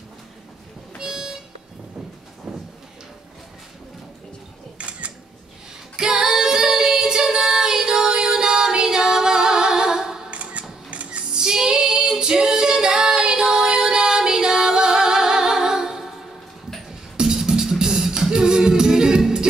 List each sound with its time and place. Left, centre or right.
0.9 s harmonica: centre
4.7 s camera: right
5.9 s female singing: right
8.8 s music: right
10.3 s a sound: right
11.3 s female singing: right
13.7 s music: right
16.0 s music: centre
17.2 s music: centre
18.3 s music: right